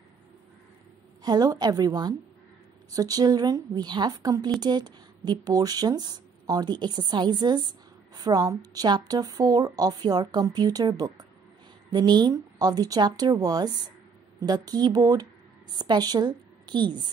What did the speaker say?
Hello everyone. So children, we have completed the portions or the exercises from chapter 4 of your computer book. The name of the chapter was The Keyboard Special Keys.